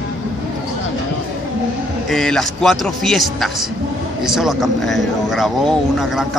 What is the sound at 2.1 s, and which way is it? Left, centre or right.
Speech, centre.